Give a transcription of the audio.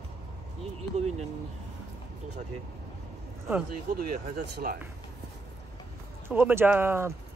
一个月能多少天？这一个多月还在吃奶。我们家。